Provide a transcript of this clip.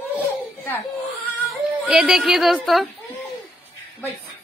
ये देखिए दोस्तों।